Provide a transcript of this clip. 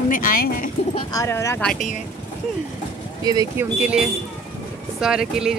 घूमने आए हैं अरौरा घाटी में। ये देखिए उनके लिए, सौर्य के लिए।